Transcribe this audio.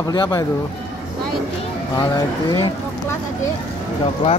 Beli apa itu? Tahiti. Tahiti. Coklat, adik. Coklat.